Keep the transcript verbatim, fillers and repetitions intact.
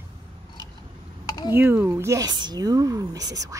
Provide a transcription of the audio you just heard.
You, yes, you, Missus White.